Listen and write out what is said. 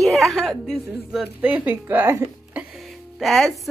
Yeah, this is so difficult. That's